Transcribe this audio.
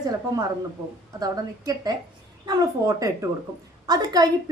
ചിലപ്പോൾ മറന്നു പോകും. അതവിടെ നിൽക്കട്ടെ, നമ്മൾ ഫോട്ടോ ഇട്ട് കൊടുക്കും. അത് കഴിഞ്ഞ്.